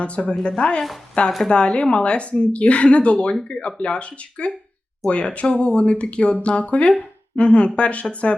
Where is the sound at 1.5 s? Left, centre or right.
Left.